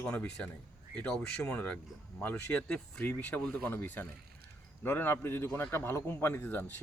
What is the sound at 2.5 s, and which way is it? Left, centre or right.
Speech, centre.